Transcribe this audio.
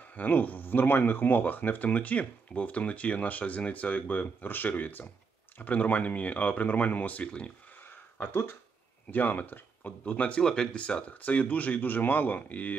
Ну, в нормальних умовах, не в темноті, бо в темноті наша зіниця якби розширюється, а при нормальному освітленні. А тут діаметр 1,5. Це є дуже і дуже мало, і